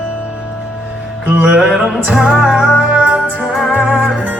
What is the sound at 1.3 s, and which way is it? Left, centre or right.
Music, right.